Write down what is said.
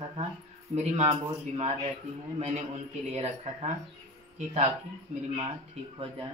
था। मेरी माँ बहुत बीमार रहती हैं, मैंने उनके लिए रखा था कि ताकि मेरी माँ ठीक हो जाए।